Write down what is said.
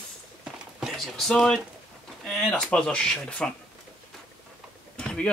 There's the other side, and I suppose I should show you the front. Here we go.